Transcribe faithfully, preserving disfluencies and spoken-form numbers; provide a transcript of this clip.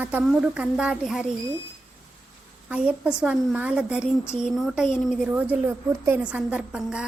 మా తమ్ముడు కందాటి హరి అయ్యప్ప స్వామి మాల ధరించి నూట ఎనిమిది రోజులు పూర్తయిన సందర్భంగా.